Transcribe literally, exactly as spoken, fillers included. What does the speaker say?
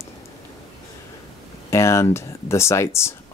And the sights